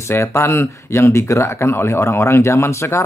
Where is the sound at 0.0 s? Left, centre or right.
Left.